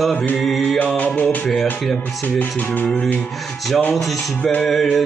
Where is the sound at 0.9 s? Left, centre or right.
Left.